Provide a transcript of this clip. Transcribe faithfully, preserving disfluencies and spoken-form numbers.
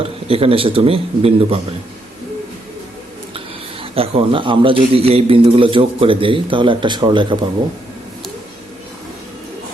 এখানে এসে তুমি বিন্দু পাবে। এখন আমরা যদি এই বিন্দুগুলো যোগ করে দেই, তাহলে একটা সরলরেখা পাবো।